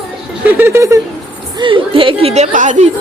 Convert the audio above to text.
ঠেকিতে পা দিচ্ছে।